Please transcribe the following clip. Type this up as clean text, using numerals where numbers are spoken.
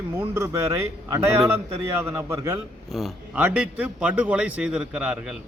3 பேரை அடையாளம் தெரியாத நபர்கள் அடித்து படுகொலை செய்திருக்கிறார்கள்.